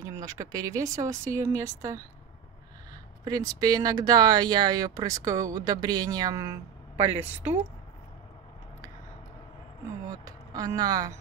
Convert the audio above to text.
Немножко перевесила с ее места. В принципе, иногда я ее прыскаю удобрением по листу. Вот. Она